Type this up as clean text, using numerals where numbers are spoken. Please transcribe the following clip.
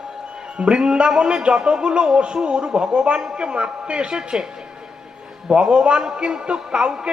বৃন্দাবনে যতগুলো অসুর ভগবানকে মারতে এসেছে, ভগবান কিন্তু কাউকে